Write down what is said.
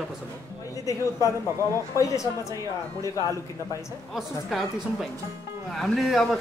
अहिलेदेखि उत्पादन भएको अब कहिलेसम्म चाहिँ मुढेको आलु किन्न पाइन्छ? असोज कार्तिकसम्म पाइन्छ। हामीले अब।